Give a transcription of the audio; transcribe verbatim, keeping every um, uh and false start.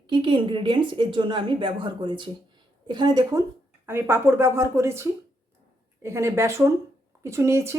কী কী ingredients এর জন্য আমি ব্যবহার করেছি। এখানে দেখুন, আমি পাঁপড় ব্যবহার করেছি, এখানে বেসন কিছু নিয়েছি।